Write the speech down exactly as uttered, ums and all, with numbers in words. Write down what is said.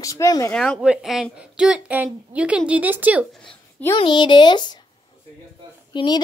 Experiment now and do it, and you can do this too. You need is you need.